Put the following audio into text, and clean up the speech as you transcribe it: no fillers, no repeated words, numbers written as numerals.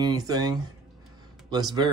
Anything. Let's verify.